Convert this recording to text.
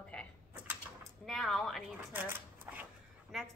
Okay, now I need to, next.